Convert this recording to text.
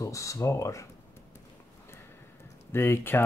Så svar. Vi kan.